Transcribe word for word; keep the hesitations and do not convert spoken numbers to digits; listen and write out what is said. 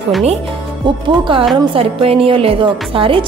కొని ఉప్పు కారం సరిపోయినాయో లేదో ఒకసారి.